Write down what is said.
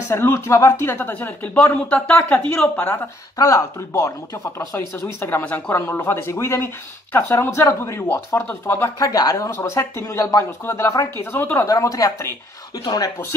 Essere l'ultima partita, intanto attenzione perché il Bournemouth attacca, tiro, parata. Tra l'altro il Bournemouth, io ho fatto la storia su Instagram, se ancora non lo fate seguitemi. Cazzo, erano 0-2 per il Watford, ho detto vado a cagare, sono solo 7 minuti al bagno, scusate la franchezza, sono tornato, erano 3-3. Ho detto non è possibile.